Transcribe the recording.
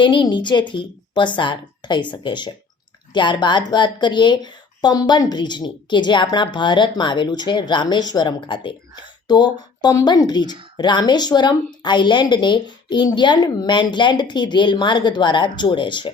તેની નીચેથી પસાર થઈ શકે છે. ત્યારબાદ વાત કરીએ પંબન બ્રિજની, કે જે આપણા ભારતમાં આવેલું છે રામેશ્વરમ ખાતે. તો પંબન બ્રિજ રામેશ્વરમ આઇલેન્ડને ઇન્ડિયન મેનલેન્ડથી રેલમાર્ગ દ્વારા જોડે છે.